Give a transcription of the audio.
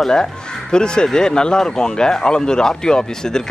பெருசு அது நல்லாயிருக்கும். அங்கே ஆலந்தூர் ஆர்டிஓ ஆஃபீஸ் எதிர்க்க.